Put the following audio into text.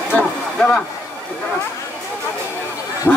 Siapa?